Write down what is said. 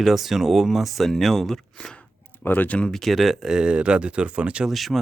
Sirkülasyonu olmazsa ne olur? Aracının bir kere radyatör fanı çalışmaz.